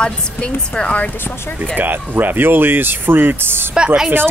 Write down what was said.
Things for our dishwasher. We've got raviolis, fruits, but breakfast.